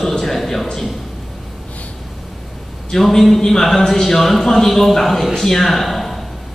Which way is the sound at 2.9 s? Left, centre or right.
Centre.